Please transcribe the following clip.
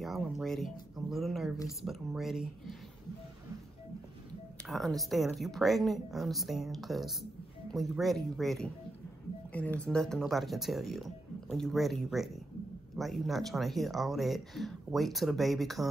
Y'all, I'm ready. I'm a little nervous, but I'm ready. I understand if you're pregnant, I understand, because when you're ready, you're ready. And there's nothing nobody can tell you. When you're ready, you're ready. Like, you're not trying to hear all that. Wait till the baby comes.